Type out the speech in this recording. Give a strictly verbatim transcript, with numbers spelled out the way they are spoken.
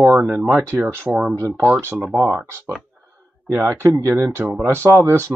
And then my T R X four M's in parts in the box. But yeah, I couldn't get into them. But I saw this.